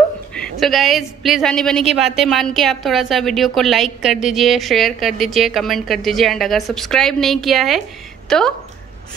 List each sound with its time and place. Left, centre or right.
0.3 s a woman's voice: centre